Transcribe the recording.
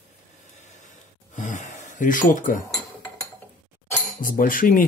Решетка с большими.